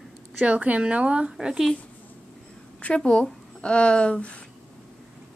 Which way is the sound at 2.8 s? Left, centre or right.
Centre.